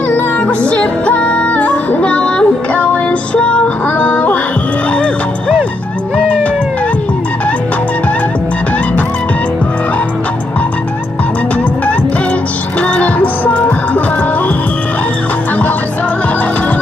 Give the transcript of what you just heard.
하고 싶어. Now I'm going solo. Bitch, 나는 solo. I'm going solo.